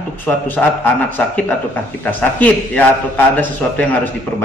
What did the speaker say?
Untuk suatu saat anak sakit ataukah kita sakit ya, ataukah ada sesuatu yang harus diperbaiki.